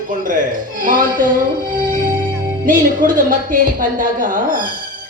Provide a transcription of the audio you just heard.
ಕೊಂಡ್ರೆ ಮಾತು, ನೀನು ಕುಡಿದು ಮತ್ತೇರಿ ಬಂದಾಗ.